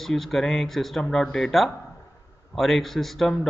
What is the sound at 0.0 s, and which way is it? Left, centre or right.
A man's voice, centre.